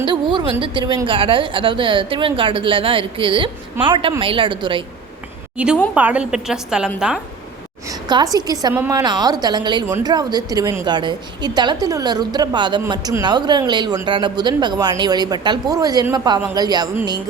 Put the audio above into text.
ஊர் வந்து திருவெங்காடு, அதாவது திருவெங்காடுல தான் இருக்குது. மாவட்டம் மயிலாடுதுறை. இதுவும் பாடல் பெற்ற ஸ்தலம் தான். காசிக்கு சமமான 6 தலங்களில் ஒன்றாவது திருவெண்காடு. இத்தலத்தில் உள்ள ருத்ரபாதம் மற்றும் நவகிரகங்களில் ஒன்றான புதன் பகவானை வழிபட்டால் பூர்வ ஜென்ம பாவங்கள் யாவும் நீங்கும்.